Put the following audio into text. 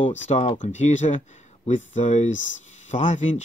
style computer with those 5-inch